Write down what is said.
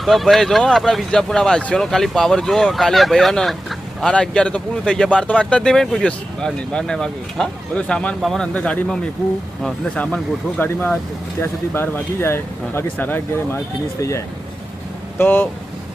તો ભાઈ જો આપણા વિજાપુરના વાસીઓનો ખાલી પાવર જો. કાલે ભાઈ અને 11:30 તો પૂરું થઈ ગયા, 12 તો વાગતા જ નહીં ભાઈ કોઈ દિવસ. 12 નહીં, 12 નહીં વાગે. હા? બધું સામાન બામાન અંદર ગાડીમાં મૂકવું, અંદર સામાન ગોઠવું ગાડીમાં, ત્યાં સુધી 12 વાગી જાય. બાકી 11:30 માલ ફિનિશ થઈ જાય. તો.